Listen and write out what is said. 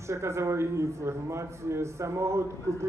Przekazała informację, samochód kupił.